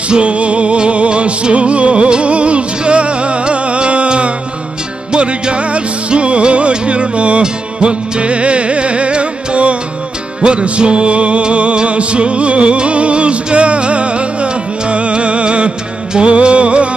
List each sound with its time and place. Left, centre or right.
0.1 s music: right